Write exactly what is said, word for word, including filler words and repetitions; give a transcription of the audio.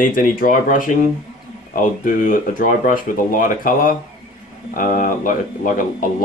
Needs any dry brushing, I'll do a dry brush with a lighter colour, uh, like, like a, a